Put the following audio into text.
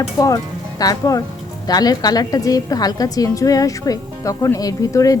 তারপর ডালের কালারটা যে একটু হালকা চেঞ্জ হয়ে আসবে তখন এর ভিতরে।